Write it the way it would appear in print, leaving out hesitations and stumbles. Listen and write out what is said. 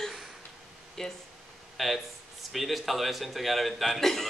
Yes. It's Swedish television together with Danish television.